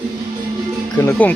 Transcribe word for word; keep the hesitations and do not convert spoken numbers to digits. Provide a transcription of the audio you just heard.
ขึ้นละคุ้ม.